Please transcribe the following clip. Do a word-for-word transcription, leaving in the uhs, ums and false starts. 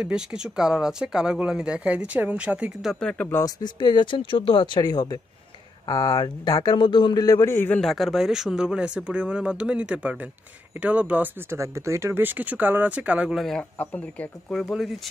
বেশ কিছু কালার আছে, কালারগুলো আমি দেখাই দিচ্ছি এবং সাথে কিন্তু আপনারা একটা ব্লাউজ পিস পেয়ে যাচ্ছেন, চোদ্দো হাত শাড়ি হবে। আর ঢাকার মধ্যে home delivery, even ঢাকার বাইরে সুন্দরবন এসে পরিবহনের মাধ্যমে নিতে পারবেন। এটা হলো ব্লাউজ পিসটা থাকবে। তো এটার বেশ কিছু কালার আছে, কালারগুলো আমি আপনাদেরকে এক এক করে বলে দিচ্ছি।